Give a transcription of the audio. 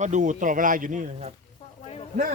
ก็ดูตลอดเวลาอยู่นี่นะครับ